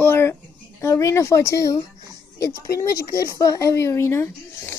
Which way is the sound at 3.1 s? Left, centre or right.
Left.